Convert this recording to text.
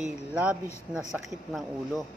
Labis na sakit ng ulo.